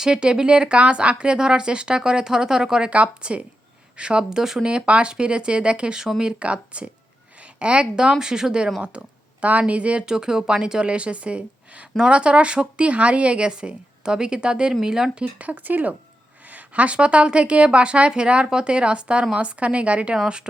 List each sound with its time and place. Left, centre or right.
0.0 s speech: centre
2.8 s speech: right; by 4.6 s centre
4.6 s speech: right
6.4 s a woman's voice: right
8.8 s speech: right
10.1 s speech: centre
14.7 s speech: centre
15.1 s a woman's voice: right
20.2 s speech: right